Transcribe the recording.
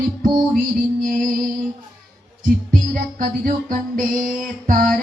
പൂവിരിഞ്ഞേ ചിത്തിരക്കതിരു കണ്ടേ താര.